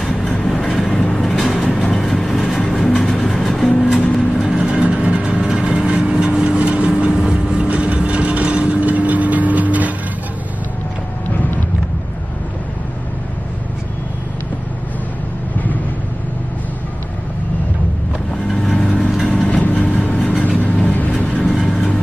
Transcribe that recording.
(no speech)